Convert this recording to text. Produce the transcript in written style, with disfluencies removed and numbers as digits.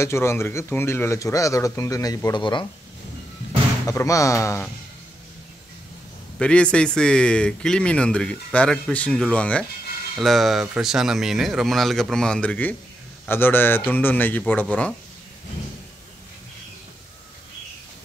வெள்ளச்சூரை வந்திருக்கு, தூண்டில் வெள்ளச்சூரை. அதோட துண்டு இன்றைக்கி போட போகிறோம். அப்புறமா பெரிய சைஸு கிளி மீன் வந்திருக்கு, பேரட் ஃபிஷ்ஷுன்னு சொல்லுவாங்க. நல்லா ஃப்ரெஷ்ஷான மீன், ரொம்ப நாளுக்கு அப்புறமா வந்திருக்கு. அதோட துண்டு இன்னைக்கு போட போகிறோம்.